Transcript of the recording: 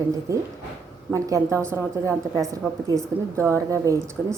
ఇది మనకి ఎంత అవసరం అవుతుందో అంత పెసరపప్పు తీసుకుని దోరగా వేయించుకుని.